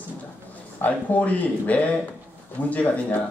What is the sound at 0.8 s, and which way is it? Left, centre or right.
Speech, left.